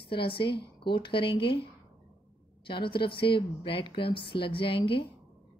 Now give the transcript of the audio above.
इस तरह से कोट करेंगे, चारों तरफ से ब्रेड क्रम्स लग जाएंगे।